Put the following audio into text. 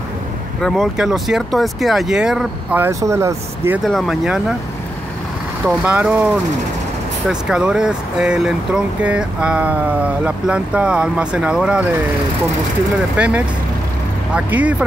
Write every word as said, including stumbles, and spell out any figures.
Remolque. Lo cierto es que ayer, a eso de las diez de la mañana, tomaron pescadores el entronque a la planta almacenadora de combustible de Pemex. Aquí.